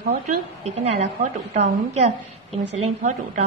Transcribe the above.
Khối trước thì cái này là khối trụ tròn đúng chưa? Thì mình sẽ lên khối trụ tròn.